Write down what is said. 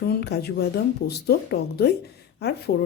কাজু বাদাম, পোস্ত, টক দই আর ফোড়ন।